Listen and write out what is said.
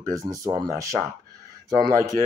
business, so I'm not shocked. So I'm like, yeah,